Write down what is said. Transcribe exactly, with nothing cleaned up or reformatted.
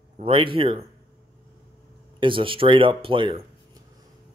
Right here is a straight up player.